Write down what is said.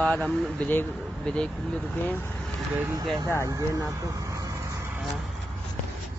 बाद हम ब्रेक के लिए रुके हैं। देखिए कैसा हाईवे ना तो। हाँ।